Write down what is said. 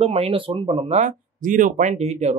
-1 பண்ணோம்னா 0.8 வரும்.